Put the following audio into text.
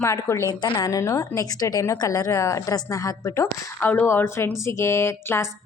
ಮಾಡಿಕೊಳ್ಳಿ ಅಂತ ನಾನು ನೆಕ್ಸ್ಟ್ ಡೇನು ಕಲರ್ ಡ್ರೆಸ್ನ ಹಾಕಿಬಿಟ್ಟು ಅವಳು ಅವಳ ಫ್ರೆಂಡ್ಸಿಗೆ ಕ್ಲಾಸ್.